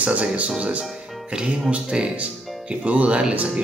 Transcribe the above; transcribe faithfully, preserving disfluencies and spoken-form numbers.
Hace Jesús es: ¿creen ustedes que puedo darles a aquellos